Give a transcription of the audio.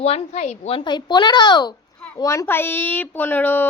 15 15 15 15 15।